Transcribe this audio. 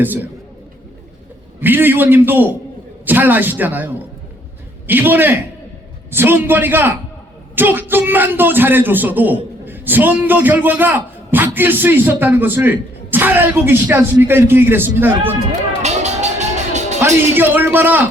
했어요. 민 의원님도 잘 아시잖아요. 이번에 선관위가 조금만 더 잘해줬어도 선거 결과가 바뀔 수 있었다는 것을 잘 알고 계시지 않습니까? 이렇게 얘기를 했습니다, 여러분. 아니 이게 얼마나